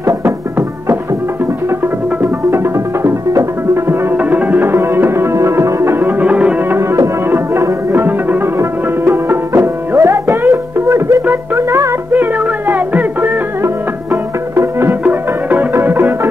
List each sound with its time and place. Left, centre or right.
0.0 s music: right
2.5 s music: right
4.2 s music: right
6.2 s music: centre
7.9 s music: right
14.5 s music: right